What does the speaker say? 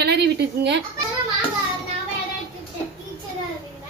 கிளறி விட்டுக்குங்க.